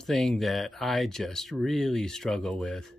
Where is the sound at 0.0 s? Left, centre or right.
Centre.